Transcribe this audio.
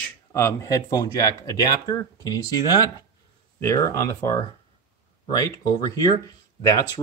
Headphone jack adapter. Can you see that? There on the far right over here. That's